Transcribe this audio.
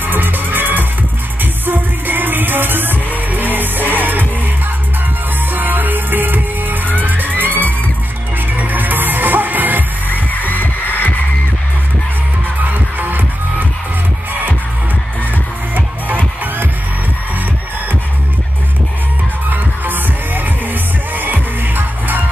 그 손을 내밀어. Save me, save me, save me, baby.